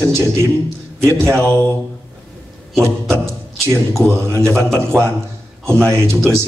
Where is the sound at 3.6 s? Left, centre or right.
Right.